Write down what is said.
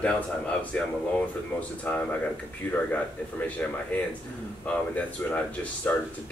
Downtime, obviously I'm alone for the most of the time. I got a computer, I got information at my hands, and that's when I just started to